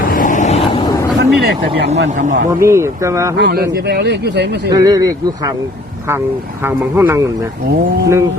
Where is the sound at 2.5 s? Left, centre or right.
Centre.